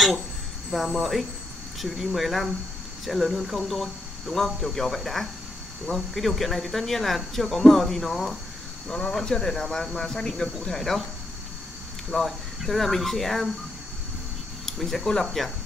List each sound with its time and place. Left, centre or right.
0.7 s speech: centre
8.8 s speech: centre
12.1 s speech: centre
14.7 s speech: centre